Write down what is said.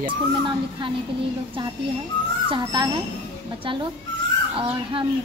School में नाम लिखाने के लिए लोग चाहता है बच्चा लोग, और हम।